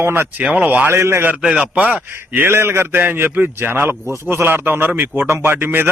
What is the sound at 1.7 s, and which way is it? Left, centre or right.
A man's voice, right.